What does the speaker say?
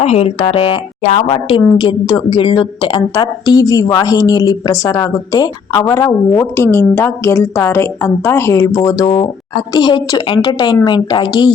ಹೇಳ್ತಾರೆ. ಯಾವ ಟೀಮ್ ಗೆಲ್ಲುತ್ತೆ ಅಂತ ಟಿವಿ ವಾಹಿನಿಯಲ್ಲಿ ಪ್ರಸಾರ ಆಗುತ್ತೆ. ಅವರ ಓಟಿನಿಂದ ಗೆಲ್ತಾರೆ ಅಂತ ಹೇಳ್ಬೋದು. ಅತಿ ಹೆಚ್ಚು ಎಂಟರ್ಟೈನ್ಮೆಂಟ್ ಆಗಿ.